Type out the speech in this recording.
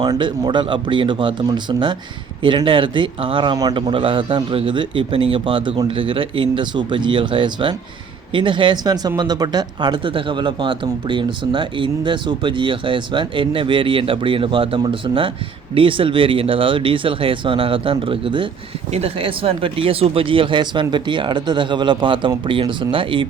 ஆண்டு மாடல் அப்படி என்று பார்த்தோம்னு சொன்னால் 2006ஆம் ஆண்டு மாடலாகத்தான் இருக்குது. இப்போ நீங்கள் பார்த்து கொண்டிருக்கிற இந்த super GL Hiace van. இந்த ஹயஸ் வேன் சம்மந்தப்பட்ட அடுத்த தகவலை பார்த்தோம் அப்படின்னு சொன்னால் இந்த super GL Hiace van என்ன வேரியண்ட் அப்படின்னு பார்த்தோம்னு சொன்னால் டீசல் வேரியண்ட், அதாவது டீசல் ஹயஸ் வேனாகத்தான் இருக்குது. இந்த ஹயஸ் வேன் பற்றிய super GL Hiace van பற்றிய அடுத்த தகவலை பார்த்தோம் அப்படின்னு சொன்னால்.